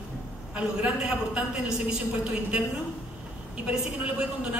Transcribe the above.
A los grandes aportantes en el Servicio de Impuestos Internos y parece que no le puede condonar.